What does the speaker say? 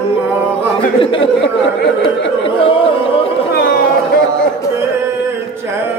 मोहम्मद को।